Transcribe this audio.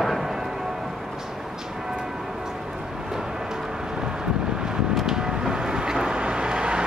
(no speech)